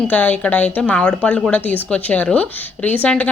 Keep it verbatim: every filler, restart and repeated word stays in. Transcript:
ఇంకా ఇక్కడ అయితే మామిడి పళ్ళు కూడా తీసుకొచ్చారు రీసెంట్గా.